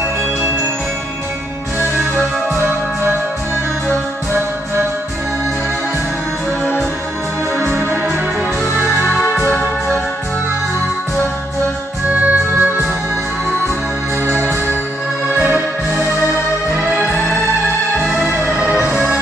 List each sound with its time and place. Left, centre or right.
7.6 s organ: right
9.2 s music: left
12.1 s music: right
14.2 s music: right
18.8 s music: right